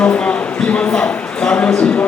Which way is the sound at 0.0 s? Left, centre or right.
Left.